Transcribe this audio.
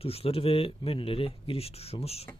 Tuşları ve menülere giriş tuşumuz.